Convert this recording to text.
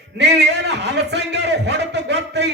ನೀವೇನು ಹಲಸಂಗರು ಹೊಡೆದು ಗೊತ್ತ.